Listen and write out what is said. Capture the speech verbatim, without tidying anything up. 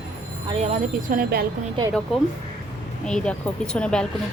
আর এই আমাদের পিছনে ব্যালকনিটা এরকম, এই দেখো পিছনে ব্যালকনিটা।